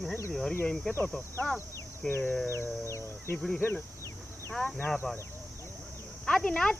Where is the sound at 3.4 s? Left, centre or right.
Centre.